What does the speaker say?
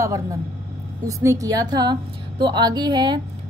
वर्णन उसने किया था। तो आगे है।